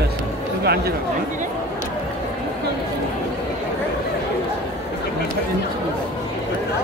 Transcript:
여기 앉으라고. 사진 찍어.